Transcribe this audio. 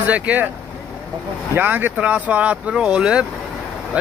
Aka yangi transformatorni olib.